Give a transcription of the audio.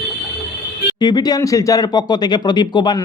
TV10 শিলচরের পক্ষ থেকে প্রদীপ কুমার।